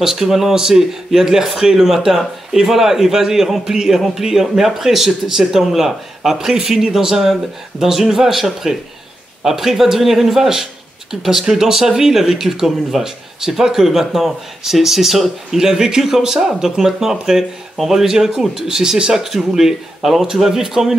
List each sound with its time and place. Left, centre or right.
0.0 s speech: centre